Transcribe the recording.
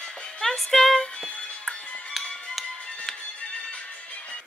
Oscar.